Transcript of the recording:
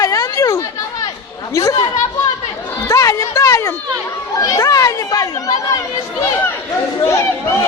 Андрюх! Не заходи. В дальнем, дальнем! Дальнем, дальнем! Не жди!